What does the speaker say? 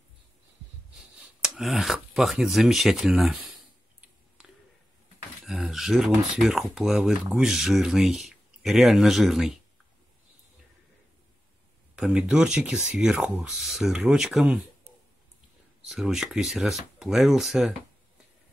Ах, пахнет замечательно. Да, жир вон сверху плавает, гусь жирный, реально жирный. Помидорчики сверху с сырочком. Сырочек весь расплавился.